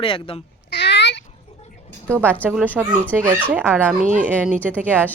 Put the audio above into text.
একদম। তো বাচ্চাগুলো সব নিচে গেছে, আর আমি নিচে থেকে।